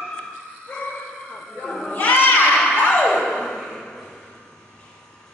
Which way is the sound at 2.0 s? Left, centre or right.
Left.